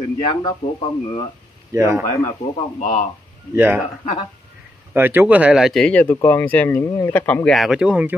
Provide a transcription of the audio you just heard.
Hình dáng đó của con ngựa, chứ không phải mà của con bò. Dạ. Rồi chú có thể lại chỉ cho tụi con xem những tác phẩm gà của chú không chú?